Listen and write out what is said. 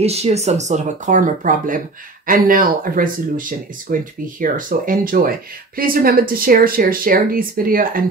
Issue, some sort of a karma problem, and now a resolution is going to be here. So enjoy. Please remember to share, share, share this video and